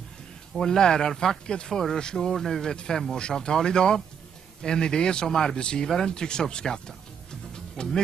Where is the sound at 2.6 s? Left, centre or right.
Centre.